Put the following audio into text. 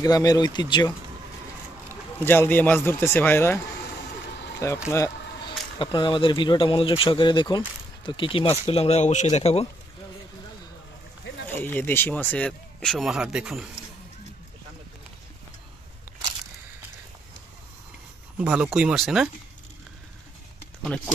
গ্রামের ঐতিহ্য, জাল দিয়ে মাছ ধরতেছে ভাইরা। তা আপনারা আমাদের ভিডিওটা মনোযোগ সহকারে দেখুন। তো কি কি মাছ তুলে আমরা অবশ্যই দেখাবো। এই যে দেশি মাছের সমাহার দেখুন, ভালো কই মারছে না, অনেক।